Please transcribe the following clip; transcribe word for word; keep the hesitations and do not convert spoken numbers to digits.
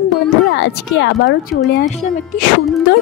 বন্ধুরা, আজকে আবারও চলে আসলাম একটি সুন্দর।